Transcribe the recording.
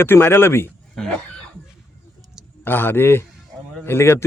তুই মাইরা লবি? আহারে, এলিগে।